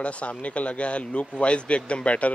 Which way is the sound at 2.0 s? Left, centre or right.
Left.